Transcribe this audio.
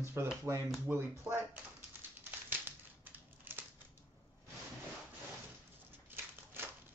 For the Flames, Willie Plett.